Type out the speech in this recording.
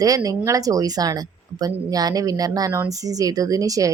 നിങ്ങളെ ചോയ്സാണ്. അപ്പം ഞാൻ വിന്നറിനെ അനൗൺസ് ചെയ്തതിന് ശേഷം.